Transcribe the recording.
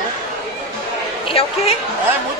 E é o quê? É muito.